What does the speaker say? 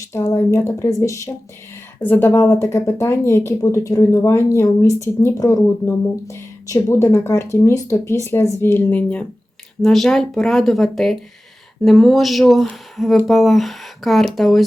Читала ім'я та прізвище. Задавала таке питання, які будуть руйнування у місті Дніпрорудному, чи буде на карті місто після звільнення. На жаль, порадувати не можу. Випала карта ось.